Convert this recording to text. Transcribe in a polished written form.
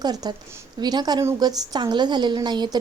करतात. विनाकारण उगाच चांगलं झालेलं नाही आहे.